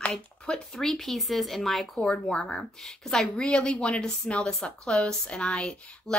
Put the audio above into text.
I put 3 pieces in my Accord warmer because I really wanted to smell this up close, and I